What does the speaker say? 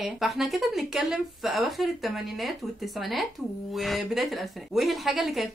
فإحنا كده بنتكلم في أواخر الثمانينات والتسعينات وبداية الألفينات. وإيه الحاجة اللي كانت